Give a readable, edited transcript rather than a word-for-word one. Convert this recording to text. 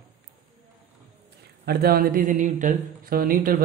அடுத்தா வந்துட்டு இது neutral. So neutral.